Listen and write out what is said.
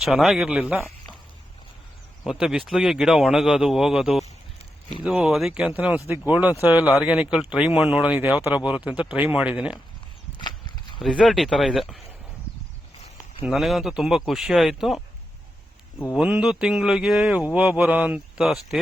ಚೆನ್ನಾಗಿರಲಿಲ್ಲ. ಮತ್ತು ಬಿಸಿಲಿಗೆ ಗಿಡ ಒಣಗೋದು, ಹೋಗೋದು ಇದು. ಅದಕ್ಕೆ ಅಂತಲೇ ಒಂದ್ಸತಿ ಗೋಲ್ಡನ್ ಸಾಯಿಲ್ ಆರ್ಗ್ಯಾನಿಕಲ್ಲಿ ಟ್ರೈ ಮಾಡಿ ನೋಡೋಣ, ಇದು ಯಾವ ಥರ ಬರುತ್ತೆ ಅಂತ ಟ್ರೈ ಮಾಡಿದ್ದೀನಿ. ರಿಸಲ್ಟ್ ಈ ಥರ ಇದೆ. ನನಗಂತೂ ತುಂಬ ಖುಷಿ ಆಯಿತು. ಒಂದು ತಿಂಗಳಿಗೆ ಹೂವು ಬರೋ ಅಂಥ ಸ್ಟೇಜ್.